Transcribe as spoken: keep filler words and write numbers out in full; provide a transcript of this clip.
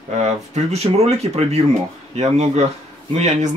В предыдущем ролике про Бирму я много, ну я не знаю,